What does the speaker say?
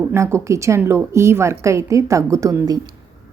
నాకు కిచెన్లో ఈ వర్క్ అయితే తగ్గుతుంది.